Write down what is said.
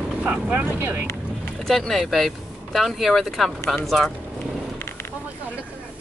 Fuck, where am I going? I don't know, babe. Down here where the camper vans are. Oh my god, look at that.